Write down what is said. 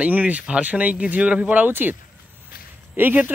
English ভার্সনেই কি geography পড়া উচিত? এই ক্ষেত্রে।